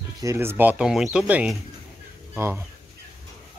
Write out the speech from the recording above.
Porque eles botam muito bem, ó.